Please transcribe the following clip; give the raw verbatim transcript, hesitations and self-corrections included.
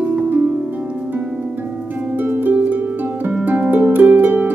(no speech)